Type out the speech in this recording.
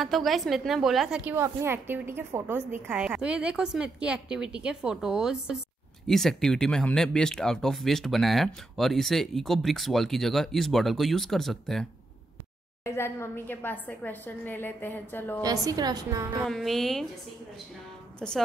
तो गाइस स्मित ने बोला था कि वो अपनी एक्टिविटी के फोटोज दिखाए, तो ये देखो स्मित की एक्टिविटी के फोटोज। इस एक्टिविटी में हमने best out of waste बनाया है और इसे eco BRICS wall की जगह इस बॉटल को यूज़ कर सकते हैं। आज मम्मी के पास से क्वेश्चन ले लेते हैं, चलो। जय श्री कृष्णा। मम्मी। जय श्री कृष्णा। तो।